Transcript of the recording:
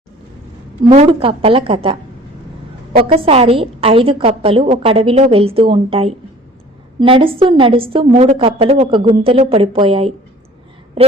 మూడు కప్పల కథ. ఒకసారి ఐదు కప్పలు ఒక అడవిలో వెళ్తూ ఉంటాయి. నడుస్తూ నడుస్తూ మూడు కప్పలు ఒక గుంతలో పడిపోయాయి.